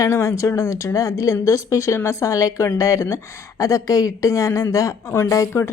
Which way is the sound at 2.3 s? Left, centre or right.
Left.